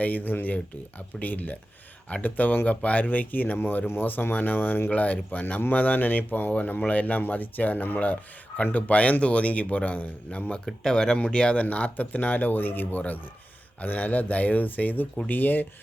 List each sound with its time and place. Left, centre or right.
0.0 s speech: left
3.6 s speech: left
4.0 s speech: left
4.9 s speech: left
6.8 s speech: left
10.8 s speech: centre
11.5 s speech: left